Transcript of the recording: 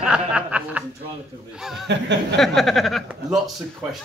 I wasn't trying to convince you. Lots of questions.